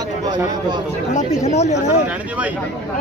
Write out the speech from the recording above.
थोड़ा पीछे ना ले रहे।